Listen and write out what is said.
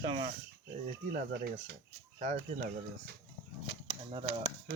আমার। এই যে 3000 গেছে, 3500 গেছে। আপনারা।